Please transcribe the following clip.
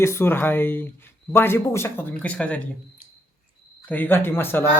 सूर आहे. भाजी बघू शकता तुम्ही कशी काय झाली. तर ही घाटी मसाला.